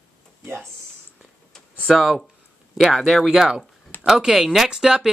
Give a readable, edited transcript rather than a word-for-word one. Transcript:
Yes. So, yeah, there we go. Okay, next up